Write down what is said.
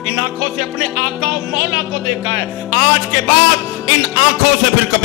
इन आंखों से अपने आका और मौला को देखा है। आज के बाद इन आंखों से फिर कभी।